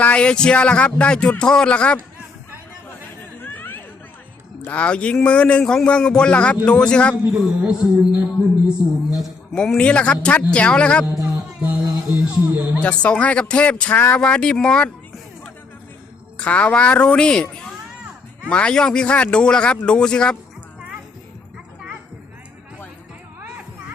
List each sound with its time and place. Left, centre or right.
0.0 s a man's voice: centre
3.4 s chatter: left
4.6 s a man's voice: centre
7.4 s a sound: centre
9.6 s a man's voice: centre
11.6 s speech: centre
12.8 s a man's voice: centre
16.4 s a man's voice: centre